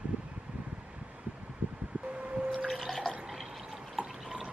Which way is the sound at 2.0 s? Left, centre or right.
Right.